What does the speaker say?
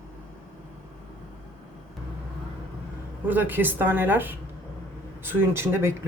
Burada kestaneler suyun içinde bekliyor.